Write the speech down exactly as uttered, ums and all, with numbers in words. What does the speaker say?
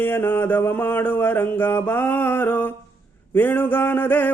ನಾದವ ಮಾಡುವ ರಂಗ ಬಾರೋ, ವೇಣುಗಾನದೇ.